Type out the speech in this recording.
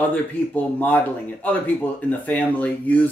Other people modeling it, other people in the family using.